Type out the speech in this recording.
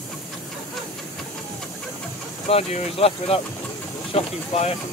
Mind you, he's left with that shocking fire from